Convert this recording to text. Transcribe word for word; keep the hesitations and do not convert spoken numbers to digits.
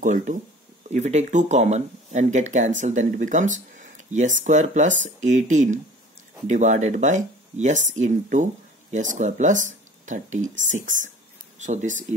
Equal to, if you take two common and get cancelled, then it becomes s square plus eighteen divided by s into s square plus thirty-six. So this is.